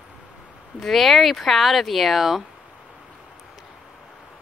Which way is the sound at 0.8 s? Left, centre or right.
Centre.